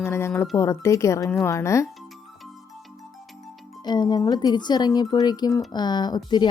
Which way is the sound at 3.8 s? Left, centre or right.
Centre.